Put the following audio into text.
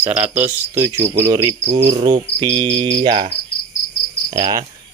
Rp170.000 ya.